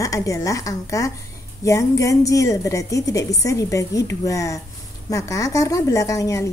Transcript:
adalah angka yang ganjil, berarti tidak bisa dibagi 2. Maka karena belakangnya